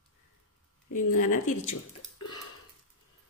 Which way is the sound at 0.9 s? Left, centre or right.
Left.